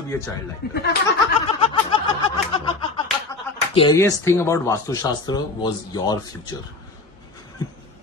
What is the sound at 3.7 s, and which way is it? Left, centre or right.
Speech, centre.